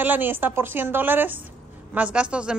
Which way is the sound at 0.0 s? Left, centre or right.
Centre.